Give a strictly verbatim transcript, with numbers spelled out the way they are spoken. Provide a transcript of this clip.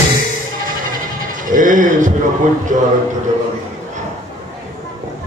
এই ছিল পূজ্য আরাধ্য জননী।